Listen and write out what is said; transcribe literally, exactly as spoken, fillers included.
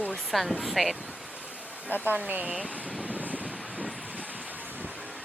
Sunset แล้วตอนนี้